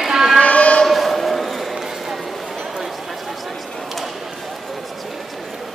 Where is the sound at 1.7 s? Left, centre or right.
Centre.